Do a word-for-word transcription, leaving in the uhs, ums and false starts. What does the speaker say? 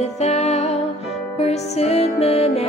Thou pursued mine.